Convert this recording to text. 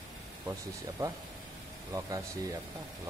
Posisi apa? Lokasi apa?